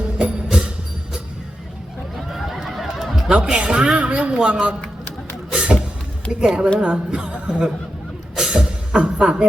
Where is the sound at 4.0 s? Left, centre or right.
Right.